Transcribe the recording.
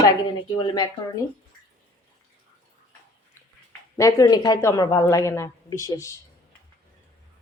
Spaghetti না কি বলে, ম্যাকারনি। ম্যাকারনি খাইতে আমার ভালো লাগে না বিশেষ।